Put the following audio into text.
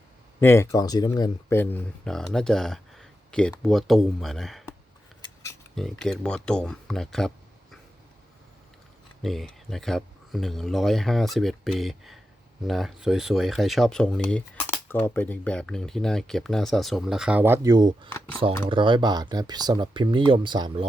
นี่กล่องสีน้ำเงินเป็นน่าจะเกตบัวตูมอะนะ นี่เกตบัวตูมนะครับ นี่นะครับ151 ปี นะสวยๆ ใครชอบทรงนี้ก็เป็นอีกแบบหนึ่งที่น่าเก็บน่าสะสมราคาวัดอยู่ 200 บาทนะสำหรับพิมพ์นิยม